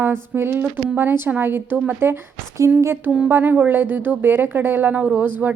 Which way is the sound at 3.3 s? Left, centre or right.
Right.